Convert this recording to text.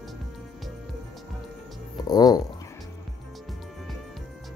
Oh.